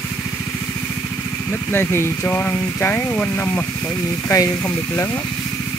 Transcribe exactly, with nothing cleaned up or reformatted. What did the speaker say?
Mít đây thì cho ăn trái quanh năm mà, bởi vì cây không được lớn lắm.